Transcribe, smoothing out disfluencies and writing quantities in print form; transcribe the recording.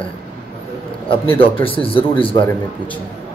अपने डॉक्टर से ज़रूर इस बारे में पूछें।